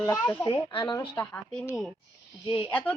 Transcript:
লাগতেছে আনারসটা হাতে নিয়ে যে এত।